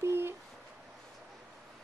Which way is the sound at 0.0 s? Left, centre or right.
Right.